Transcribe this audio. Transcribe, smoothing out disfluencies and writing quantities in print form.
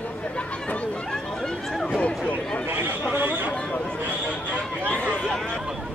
Yok yok.